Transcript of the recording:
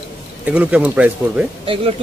এগুলো কেমন প্রাইস পড়বে? এগুলো।